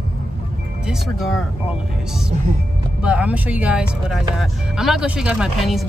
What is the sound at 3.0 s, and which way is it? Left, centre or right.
Speech, centre.